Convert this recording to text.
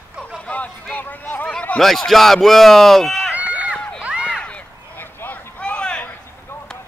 Nice job, Will.